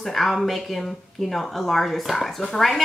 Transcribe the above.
And I'll make them, you know, a larger size. But for right now,